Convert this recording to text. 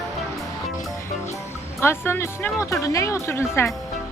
Aslanın üstüne mi oturdun? Nereye oturdun sen?